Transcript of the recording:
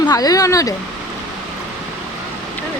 ভালোই রান্না রে।